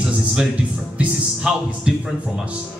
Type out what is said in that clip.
Is very different. This is how he's different from us.